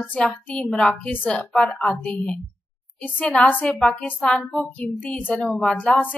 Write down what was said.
सियाहती मराकिज़ पर आते हैं। इससे न सिर्फ पाकिस्तान को कीमती ज़र मुबादला हासिल।